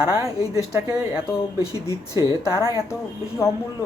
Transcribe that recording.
তারা এই দেশটাকে এত বেশি দিচ্ছে, তারা এত বেশি অমূল্য।